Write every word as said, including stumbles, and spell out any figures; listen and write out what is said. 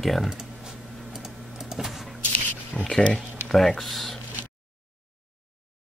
Again. Okay, thanks.